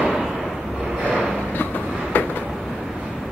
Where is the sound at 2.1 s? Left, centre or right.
Left.